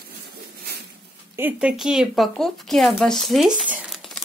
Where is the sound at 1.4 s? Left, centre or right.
Right.